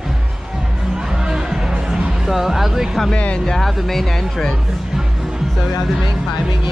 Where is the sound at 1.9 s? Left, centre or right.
Centre.